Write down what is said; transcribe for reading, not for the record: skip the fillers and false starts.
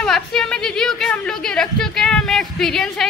वापसी हमें दीदी हो कि हम लोग ये रख चुके हैं, हमें एक्सपीरियंस है।